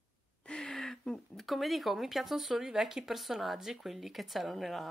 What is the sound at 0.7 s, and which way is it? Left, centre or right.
A woman's voice, centre.